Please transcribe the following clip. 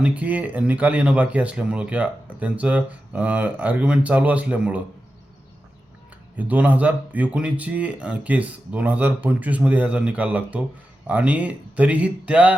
आणखी निकाल येणं बाकी असल्यामुळं किंवा त्यांचं आर्ग्युमेंट चालू असल्यामुळं हे 2019ची केस 2025मध्ये ह्याचा निकाल लागतो आणि तरीही त्या.